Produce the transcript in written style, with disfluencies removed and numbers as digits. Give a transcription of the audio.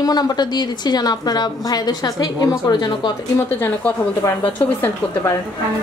Imo নাম্বারটা দিয়ে দিচ্ছি যেন আপনারা ভাইয়াদের সাথে ইমো করে যেন ইমোতে যেন কথা বলতে পারেন বা ছবি সেন্ড করতে পারেন।